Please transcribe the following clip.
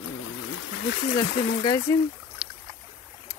По пути зашли в магазин.